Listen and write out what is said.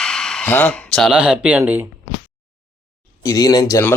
చాలా హ్యాపీ అండి. ఇది నేను జన్మ.